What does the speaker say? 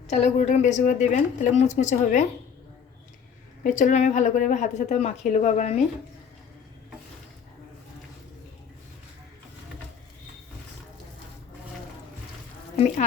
চালের গুঁড়োটা বেশি করে দেবেন, তাহলে মুচমুচে হবে। এবার চলুন আমি ভালো করে এবার হাতের সাথে মাখিয়ে নেবো। আবার আমি।